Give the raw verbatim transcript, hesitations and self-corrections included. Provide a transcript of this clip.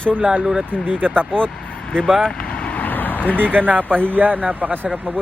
Lalo na't hindi ka takot, 'di ba? Hindi ka napahiya, napakasarap mabuhay.